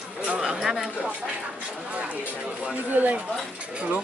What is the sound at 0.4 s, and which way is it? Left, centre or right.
Speech, centre.